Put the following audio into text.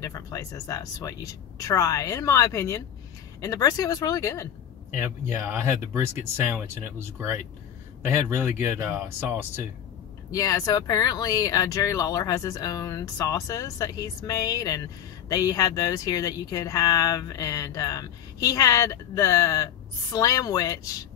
Different places. That's what you should try, in my opinion. And the brisket was really good. Yeah, I had the brisket sandwich and it was great. They had really good sauce too. Yeah, so apparently Jerry Lawler has his own sauces that he's made, and they had those here that you could have. And he had the Slamwich.